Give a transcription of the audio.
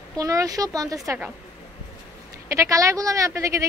1550 টাকা। এটা কালারগুলো আমি আপনাদেরকে।